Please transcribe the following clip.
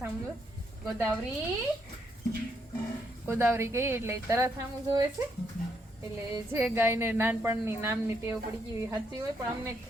ગોદાવરી, ગોદાવરી ગઈ એટલે એ તરત સામું જોવે છે. એટલે જે ગાયને નાનપણની નામની ટેવ પડી ગઈ એ સાચી હોય, પણ અમને.